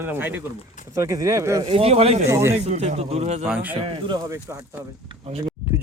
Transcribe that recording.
সাইডে করবো। তোর কি রে? এদিকে ভালোই। এই যে একটু দূর হয়ে যাবে। মাংস। দূরে হবে, একটু হাঁটতে হবে।